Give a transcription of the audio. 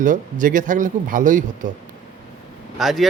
জেগে থাকলে খুব ভালোই হতো। আজকে।